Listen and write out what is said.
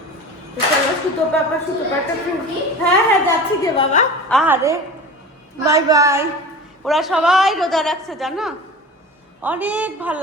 তো চলো সুতো পাপা, সুতো পাটা। হ্যাঁ হ্যাঁ যাচ্ছি গে বাবা। আহারে, বাই বাই। ওরা সবাই রোজা রাখছে জানো, অনেক ভালো।